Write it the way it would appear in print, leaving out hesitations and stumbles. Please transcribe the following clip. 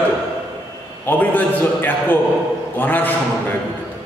অবিভাজ্য একক কণার সমন্বয়ে গঠিত।